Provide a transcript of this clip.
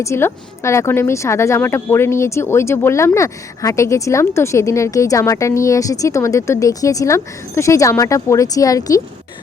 ছিল। আর এখন আমি সাদা জামাটা পরে নিয়েছি। ওই যে বললাম না হাটে গেছিলাম, তো সেদিন আর কি এই জামাটা নিয়ে এসেছি, তোমাদের তো দেখিয়েছিলাম, তো সেই জামাটা পরেছি আর কি।